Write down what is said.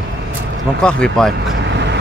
Tämä on kahvipaikka.